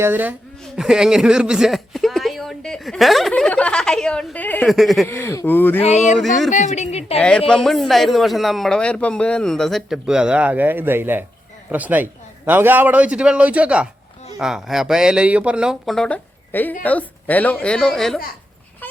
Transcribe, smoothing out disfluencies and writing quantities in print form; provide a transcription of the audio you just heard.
അതിരെ എങ്ങനെ വീർപ്പിച്ചേ? വായോണ്ട് വായോണ്ട്. ഊതി ഊതി വീർപ്പിച്ചു. എവിടെയും കിട്ടാൻ. എയർ പമ്പ് ഉണ്ടായിരുന്നു, പക്ഷെ നമ്മുടെ എയർ പമ്പ് എന്താ സെറ്റപ്പ്, അത് ആകെ ഇതായില്ലേ, പ്രശ്നമായി. നമുക്ക് അവിടെ വെച്ചിട്ട് വെള്ളം ഒഴിച്ച് വെക്കാം. ആ, അപ്പൊ ഏലോ പറഞ്ഞോ, കൊണ്ടോട്ടെ. ഏയ് ഹൗസ് ഏലോ ഏലോ ഏലോ.